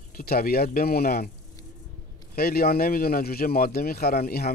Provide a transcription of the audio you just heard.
تو طبیعت بمونن. خیلی ها نمی‌دونن جوجه ماده می‌خرن، این همه.